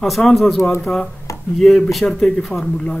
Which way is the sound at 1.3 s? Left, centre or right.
Left.